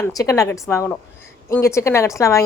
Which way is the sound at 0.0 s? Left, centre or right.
Centre.